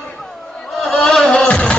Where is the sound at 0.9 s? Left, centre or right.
Centre.